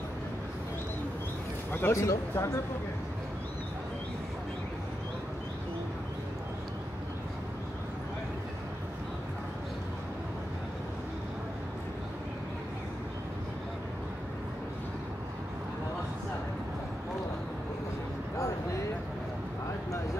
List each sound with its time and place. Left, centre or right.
1.7 s a man's voice: left
2.0 s speech: left